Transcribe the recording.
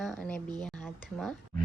અને બે હાથમાં.